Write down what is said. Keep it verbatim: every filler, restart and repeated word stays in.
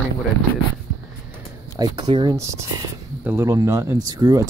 What I did, I clearanced the little nut and screw. I